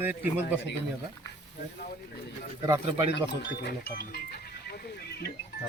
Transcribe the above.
टीमच बसवतो मी आता, रात्रपाळीच बसवतो तिकडे लोकांना.